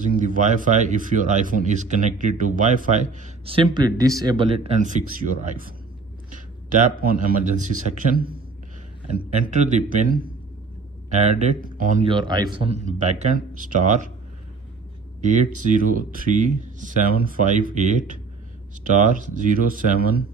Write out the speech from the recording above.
Using the Wi-Fi, if your iPhone is connected to Wi-Fi, simply disable it and fix your iPhone. Tap on emergency section and enter the PIN, add it on your iPhone backend, star 803758 star 07.